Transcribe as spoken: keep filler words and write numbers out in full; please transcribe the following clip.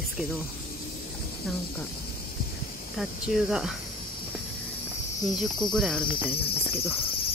ですけど、なんか塔頭がにじゅっこぐらいあるみたいなんですけど。